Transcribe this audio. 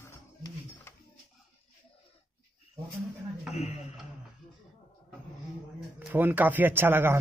Phone काफ़ी अच्छा लगा।